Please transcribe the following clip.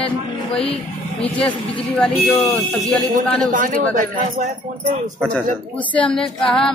वही नीचे बिजली वाली जो सब्जी वाली दुकान है उसी के बगल में। अच्छा। उससे हमने कहा।